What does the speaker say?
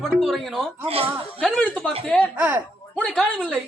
படுத்து உறங்கினோம். ஆமா. கண் விழித்து பார்த்தேன், உன்னை காணவில்லை.